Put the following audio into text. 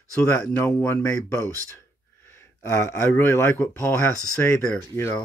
so that no one may boast. I really like what Paul has to say there.